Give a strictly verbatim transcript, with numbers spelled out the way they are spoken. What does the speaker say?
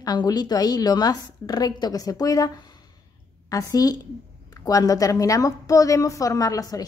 Angulito ahí lo más recto que se pueda. Así, cuando terminamos podemos formar las orejitas.